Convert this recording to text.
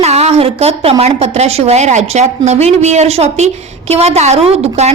ना हरकत प्रमाणपत्राशिवाय राज्यात नवीन बिअर शॉपी किंवा दारू दुकान.